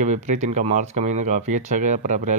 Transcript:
के विपरीत इनका मार्च का महीना काफ़ी अच्छा गया, पर अप्रैल।